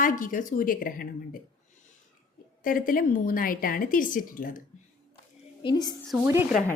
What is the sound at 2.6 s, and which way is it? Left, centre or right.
A woman's voice, left.